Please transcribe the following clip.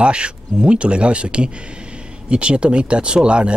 Muito legal isso aqui. E tinha também teto solar, né?